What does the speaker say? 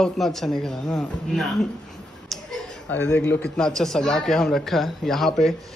उतना अच्छा नहीं खेला ना। ना। अरे देख लो कितना अच्छा सजा के हम रखा है यहाँ पे।